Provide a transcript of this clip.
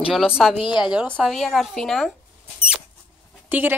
Yo lo sabía que al final... Tigre.